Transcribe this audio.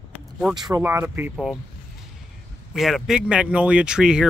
Works for a lot of people. We had a big magnolia tree here.